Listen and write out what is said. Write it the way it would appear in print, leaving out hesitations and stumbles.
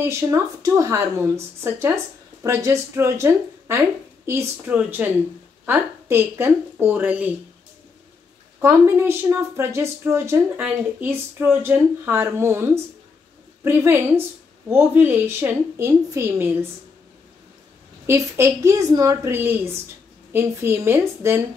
Of two hormones such as progestogen and estrogen are taken orally. Combination of progestogen and estrogen hormones prevents ovulation in females. If egg is not released in females, then